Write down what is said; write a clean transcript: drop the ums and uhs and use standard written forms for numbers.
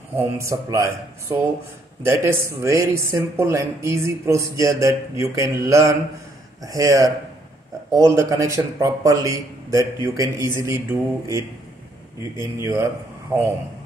home supply. So that is very simple and easy procedure that you can learn here all the connection properly, that you can easily do it in your home.